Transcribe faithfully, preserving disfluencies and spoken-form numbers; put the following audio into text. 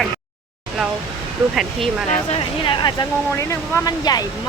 เราดูแผนที่มาแล้ว เราเจอแผนที่แล้วอาจจะงงๆนิดนึงเพราะว่ามันใหญ่